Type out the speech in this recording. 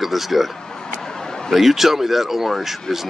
At this guy. Now you tell me that orange is